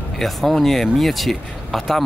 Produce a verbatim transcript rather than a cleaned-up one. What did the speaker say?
E thonje e mirë që ata.